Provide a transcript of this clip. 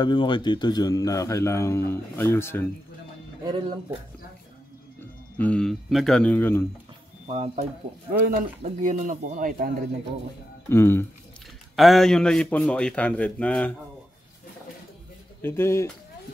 Sabi mo kay Tito John na kailangang ayusin. Errol lang po. Nagkano yung ganun? 1.5 po. Pero yung nag-ano na po ako, naka 800 na po ako. Ah, yung naipon mo, 800 na. Hindi.